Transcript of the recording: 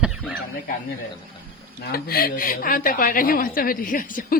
ซึ่งกันและกันนี่แหละ น้ำพึ่งเรือเสือ เอาแต่ควายกันยังว่าสวัสดีค่ะชม